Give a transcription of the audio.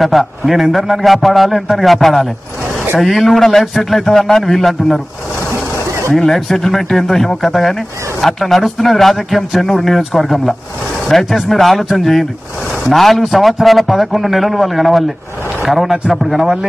కథ. నేను ఎందరు నన్ను కాపాడాలి, ఎంతని కాపాడాలి. వీళ్ళు కూడా లైఫ్ సెటిల్ అవుతుంది అన్నా అని వీళ్ళు అంటున్నారు. వీళ్ళు లైఫ్ సెటిల్మెంట్ ఏందో ఏమో కథ, కానీ అట్లా నడుస్తున్నది రాజకీయం చెన్నూరు నియోజకవర్గంలో. దయచేసి మీరు ఆలోచన చేయండి. 4 సంవత్సరాల 11 నెలలు వాళ్ళు కనవల్లే, కరోనా వచ్చినప్పుడు కనవల్లే.